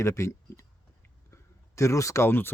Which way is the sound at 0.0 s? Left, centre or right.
Left.